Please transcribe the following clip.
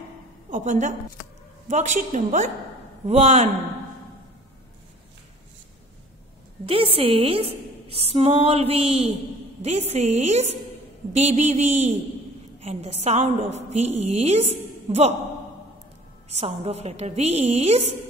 Open the worksheet number 1. This is small v. This is baby V. And the sound of V is V. Sound of letter V is